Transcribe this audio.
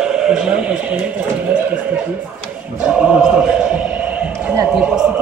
Žinau, tos palinkęs tenais pastatyt. Ne, tai pastatyt.